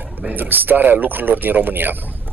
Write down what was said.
Starea lucrurilor din România.